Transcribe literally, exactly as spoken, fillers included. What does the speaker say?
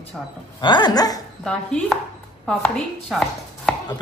சாட்டும். ஆ, என்ன? தஹி பாப்படி சாட்.